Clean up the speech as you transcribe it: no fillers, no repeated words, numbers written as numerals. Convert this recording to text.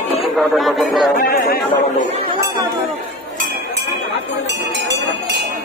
దగ్గర.